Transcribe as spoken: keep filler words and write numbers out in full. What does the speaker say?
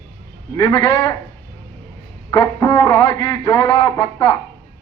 ನಿಮಗೆ ಕಬ್ಬು, ರಾಗಿ, ಜೋಳ, ಭತ್ತ.